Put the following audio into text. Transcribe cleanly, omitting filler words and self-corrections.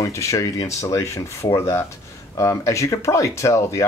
Going to show you the installation for that. As you could probably tell, the